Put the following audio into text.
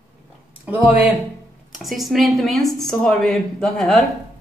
Och då har vi, sist men inte minst, så har vi den här.